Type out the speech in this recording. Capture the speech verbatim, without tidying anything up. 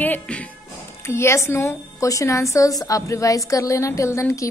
Yes no question answers आप revise कर लेना। Till then keep.